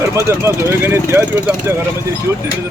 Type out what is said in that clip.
धर्म धर्म सहयोगाने त्याच वेळेस आमच्या घरामध्ये शिवचरित्र.